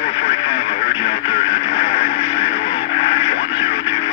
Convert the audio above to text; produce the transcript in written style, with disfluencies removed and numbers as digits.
445, I heard you out there. Had to call and say hello. 1025.